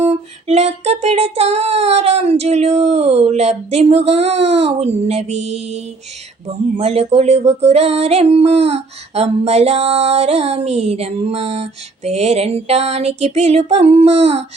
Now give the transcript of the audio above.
లక్క పెడతారంజులు లబ్ధిముగా ఉన్నవి. బొమ్మల కొలువుకు రారమ్మ అమ్మలారా మీరమ్మ, పేరంటానికి పిలుపమ్మ.